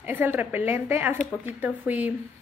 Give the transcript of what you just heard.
Es el repelente. Hace poquito fui